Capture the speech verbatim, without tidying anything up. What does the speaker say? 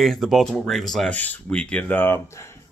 The Baltimore Ravens last week, and um,